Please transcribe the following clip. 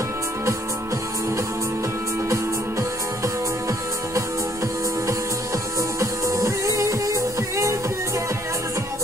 We've been together.